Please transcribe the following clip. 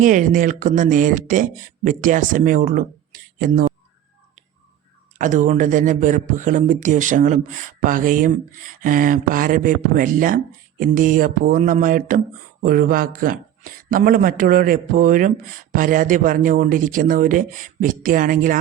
എഴുന്നേൽക്കുന്ന നേരത്തെ വ്യത്യാസമേ ഉള്ളൂ എന്ന്. അതുകൊണ്ട് തന്നെ വെറുപ്പുകളും വിദ്വേഷങ്ങളും പകയും പാരവേപ്പും എല്ലാം എന്ത് ചെയ്യുക? പൂർണ്ണമായിട്ടും ഒഴിവാക്കുക. നമ്മൾ മറ്റുള്ളവരോട് എപ്പോഴും പരാതി പറഞ്ഞുകൊണ്ടിരിക്കുന്ന ഒരു വ്യക്തിയാണെങ്കിൽ.